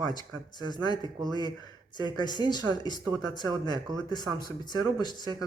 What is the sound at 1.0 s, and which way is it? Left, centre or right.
Speech, centre.